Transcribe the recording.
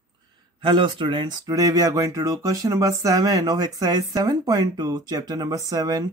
Hello students, today we are going to do question number 7 of exercise 7.2, chapter number 7.